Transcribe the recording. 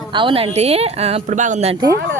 అవునంటీ, ఇప్పుడు బాగుందంటే.